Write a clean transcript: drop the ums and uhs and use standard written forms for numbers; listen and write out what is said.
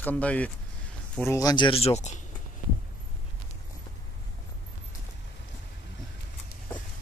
Кандай урулган жери жок.